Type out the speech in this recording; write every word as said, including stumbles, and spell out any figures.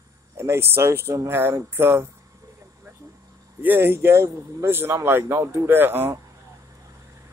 And they searched him, had him cuffed. Yeah, he gave him permission. I'm like, don't do that, Unc.